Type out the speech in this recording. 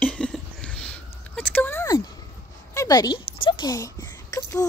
What's going on? Hi, buddy. It's okay. Good boy.